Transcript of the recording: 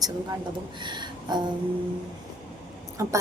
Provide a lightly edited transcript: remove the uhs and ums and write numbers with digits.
കണ്ടതും. അപ്പം.